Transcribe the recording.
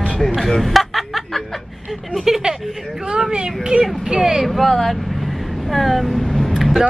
Change of Nije, glumim Kim K, bolan.